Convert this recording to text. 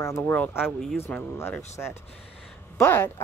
Around the world, I will use my letter set. But